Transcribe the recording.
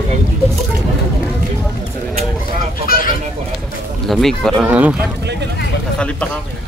Lamig, parang ano. Nasali pa kami.